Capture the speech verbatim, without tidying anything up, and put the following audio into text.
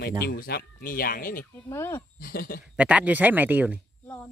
ไม่ติวซับมีอย่างนี่นี่ ติดมือ ไปตัดอยู่ใช้ไม้ติวนี่ ร้อน.